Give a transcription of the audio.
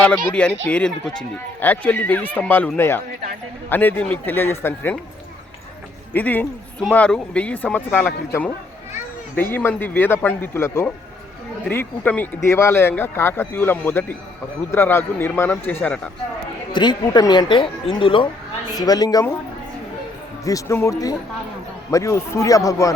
గుడి అని పేరు ఎందుకు వచ్చింది, యాక్చువల్లీ 1000 స్తంభాలు ఉన్నాయా అనేది మీకు తెలియజేస్తాను ఫ్రెండ్. ఇది సుమారు 1000 సంవత్సరాల క్రితము 1000 మంది వేద పండితులతో త్రికూటమి దేవాలయంగా కాకతీయుల మొదటి రుద్రరాజు నిర్మాణం చేశారట. త్రికూటమి అంటే ఇందులో శివలింగము, విష్ణుమూర్తి మరియు సూర్య భగవాన్.